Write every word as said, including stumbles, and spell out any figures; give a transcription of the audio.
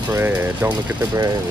Bread. Don't look at the bread.